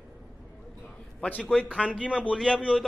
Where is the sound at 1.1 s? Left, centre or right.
Centre.